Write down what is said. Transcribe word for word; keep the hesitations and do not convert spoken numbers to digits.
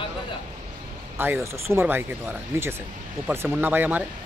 आइए दोस्तों सुमर भाई के द्वारा नीचे से, ऊपर से मुन्ना भाई हमारे।